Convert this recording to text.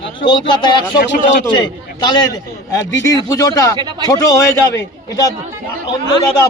কলকাতায় 100 পুজো হচ্ছে, তাহলে দিদির পুজোটা ছোট হয়ে যাবে। এটা অন্য দাদা।